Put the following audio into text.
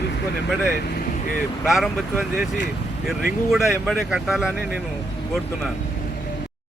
చూసుకొని ఎంబడే ఈ ప్రారంభోత్సవం చేసి ఈ రింగు కూడా ఎంబడే కట్టాలని నేను కోరుతున్నాను.